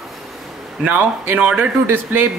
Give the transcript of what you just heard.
Now, in order to display